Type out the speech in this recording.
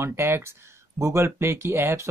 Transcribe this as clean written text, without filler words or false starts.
Contacts, Google play की apps.